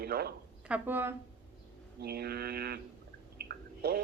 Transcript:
เนาะ ค่ะปู่ โอ้